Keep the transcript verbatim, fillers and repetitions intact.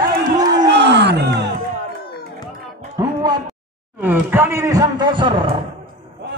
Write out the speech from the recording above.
Andrew. Dua kali ini sang toser.